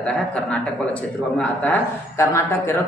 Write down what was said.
है, कर्नाटक वाला क्षेत्र में आता है, कर्नाटक केरल।